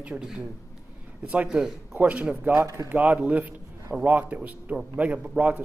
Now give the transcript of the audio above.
To do. It's like the question of God, could God lift a rock that was, or make a rock that